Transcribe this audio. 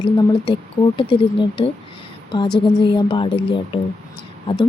നമ്മൾ തെക്കോട്ട് തിരിഞ്ഞിട്ട് പാചകം ചെയ്യാൻ പാടില്ല കേട്ടോ. അതും.